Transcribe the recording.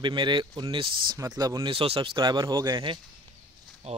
अभी मेरे 1900 सब्सक्राइबर हो गए हैं।